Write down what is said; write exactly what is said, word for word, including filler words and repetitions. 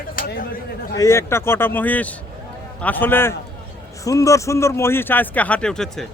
এই একটা কটা মহিষ। আসলে সুন্দর সুন্দর মহিষ আজকে হাটে উঠেছে।